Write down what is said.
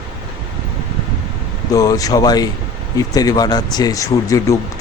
তো সবাই ইফতারি বানাচ্ছে, সূর্য ডুব।